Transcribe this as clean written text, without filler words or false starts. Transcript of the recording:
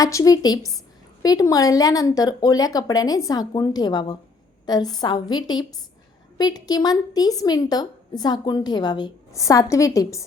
पाचवी टिप्स, पीठ मळल्यानंतर ओल्या कपड्याने झाकून ठेवावं. तर सहावी टिप्स, पीठ किमान 30 मिनटं झाकून ठेवावे. सातवी टिप्स.